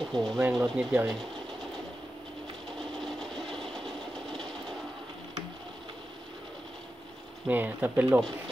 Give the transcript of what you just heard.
โอ้โห แม่งลดนิดเดียวเอง แม่จะเป็นหลบ